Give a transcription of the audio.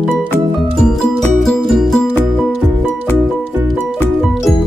(no speech)